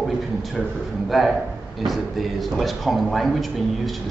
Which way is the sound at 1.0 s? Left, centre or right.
Centre.